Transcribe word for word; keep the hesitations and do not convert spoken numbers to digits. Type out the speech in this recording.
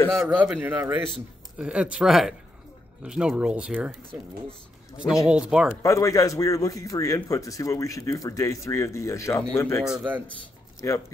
You're not rubbing, you're not racing. That's right. There's no rules here. There's no rules. There's no holds barred. By the way, guys, we are looking for your input to see what we should do for day three of the uh, Shop Olympics. More events. Yep.